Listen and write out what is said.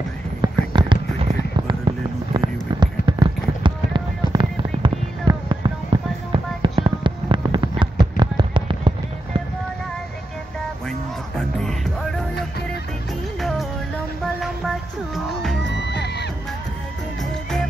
नहीं cricket cricket पर ले लूं तेरी wicket wicket. বড় লোকের বেটি লো, লম্বা লম্বা চুল, এমন মাথায় বেঁধে দেব লাল গেঁদা। Wind the party. বড় লোকের বেটি লো, লম্বা লম্বা চুল, এমন মাথায় বেঁধে দেব।